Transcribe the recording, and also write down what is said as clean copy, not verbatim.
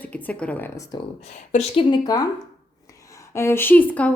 Таки це королева столу. Вершківника, 6.